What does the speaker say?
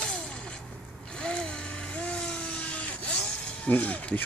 Nicht.